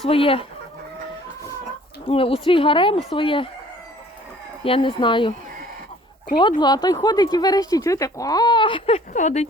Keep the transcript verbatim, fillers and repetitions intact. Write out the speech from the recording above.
Своє, у свій гарем своє, я не знаю, кодло, а той ходить і верещить, чуєте, ко ходить.